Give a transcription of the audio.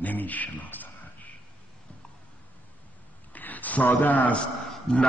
نمیشناسمش. ساده است.